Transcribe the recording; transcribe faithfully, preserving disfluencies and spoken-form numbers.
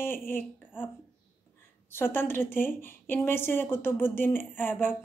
एक स्वतंत्र थे। इनमें से कुतुबुद्दीन ऐबक।